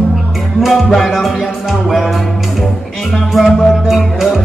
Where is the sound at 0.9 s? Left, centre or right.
Centre.